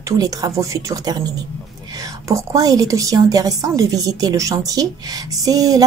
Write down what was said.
Tous les travaux futurs terminés. Pourquoi il est aussi intéressant de visiter le chantier? C'est la